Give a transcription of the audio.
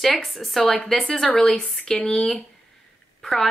Sticks. So like this is a really skinny product.